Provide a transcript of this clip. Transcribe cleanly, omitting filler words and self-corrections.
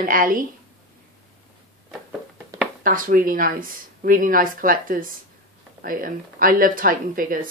And Ellie. That's really nice. Really nice collector's item. I love Titan figures.